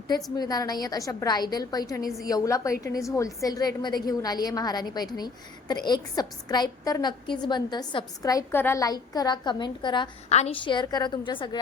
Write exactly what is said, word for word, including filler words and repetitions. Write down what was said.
कुठेच मिळणार नाही आहेत. अशा ब्रायडल पैठणीज, येवला पैठणीज होलसेल रेटमध्ये घेऊन आली आहे महाराणी पैठणी. तर एक सबस्क्राईब तर नक्कीच बनतं. सबस्क्राईब करा, लाईक करा, कमेंट करा आणि शेअर करा तुमच्या सगळ्या.